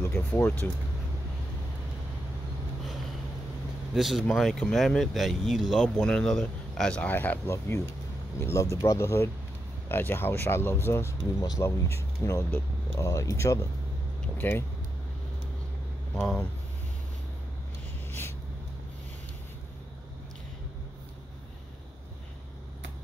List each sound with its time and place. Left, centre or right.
0.0 s speech: left
3.9 s speech: centre
5.9 s a man's voice: centre
7.0 s speech: left
12.4 s speech: left
13.0 s speech: left
14.4 s speech: left